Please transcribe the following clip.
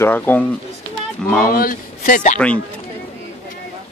Dragon Mount Sprint.